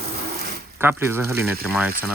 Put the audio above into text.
Каплі взагалі не тримаються на